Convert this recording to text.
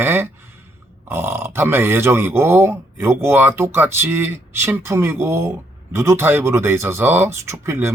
판매 예정이고, 요거와 똑같이 신품이고 누드 타입으로 돼 있어서 수축 필름.